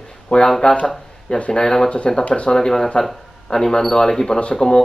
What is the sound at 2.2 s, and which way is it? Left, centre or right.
Speech, left.